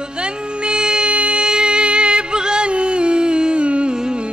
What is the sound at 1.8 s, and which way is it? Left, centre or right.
Music, right.